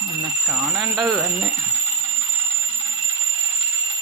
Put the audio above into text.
ഒന്ന് കാണേണ്ടത് തന്നെ.